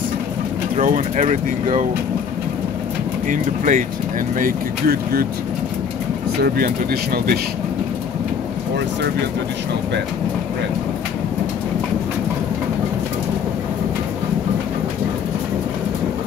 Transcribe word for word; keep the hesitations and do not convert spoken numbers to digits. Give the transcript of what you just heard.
Throwing everything go in the plate and make a good, good Serbian traditional dish or a Serbian traditional bread. Bread.